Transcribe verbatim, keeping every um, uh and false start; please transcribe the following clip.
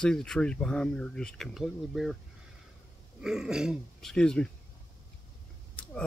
See, the trees behind me are just completely bare. Excuse me.